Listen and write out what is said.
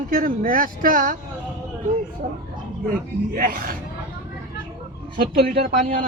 ম্যাচটা 70 লিটার পানি আনা।